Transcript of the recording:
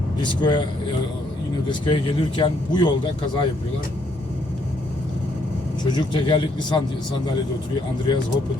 Diskoya, yine diskoya gelirken bu yolda kaza yapıyorlar. Çocuk tekerlekli sandalyede oturuyor. Andreas Hoppe.